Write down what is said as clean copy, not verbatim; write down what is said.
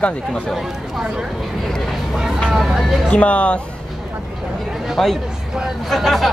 感じでいきますよ。いきます。はい。